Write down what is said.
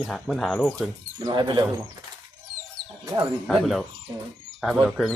มัน 5 โลครึ่ง มันหายไปแล้ว แล้วนี่ หายไปแล้ว หายไปแล้วครึ่ง